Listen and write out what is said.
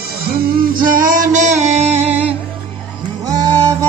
गुंजने।